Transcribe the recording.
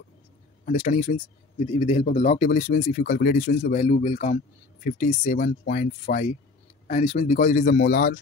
Understanding, students? With the help of the log table, students, if you calculate, students, the value will come 57.5. And students, because it is a molar.